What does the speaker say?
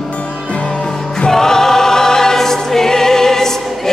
Christ is.